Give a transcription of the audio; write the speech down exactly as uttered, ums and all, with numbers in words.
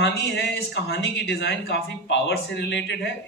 कहानी है, इस कहानी की डिजाइन काफी पावर से रिलेटेड है।